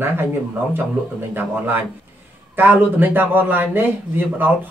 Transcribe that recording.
ណាហើយមានបំណងចង់លក់ទំនិញតាមអនឡាញ។ ការលក់ទំនិញតាមអនឡាញនេះវាផ្ដល់